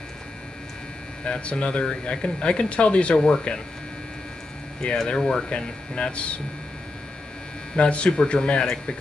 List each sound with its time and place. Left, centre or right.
1.2 s speech: left
5.0 s speech: left
7.7 s speech: left